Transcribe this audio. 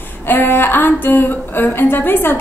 And in the basal